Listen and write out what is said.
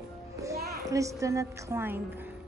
Please do not climb.